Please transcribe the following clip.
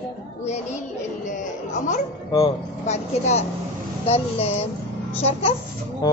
ويليه القمر. بعد كده ده الشركس.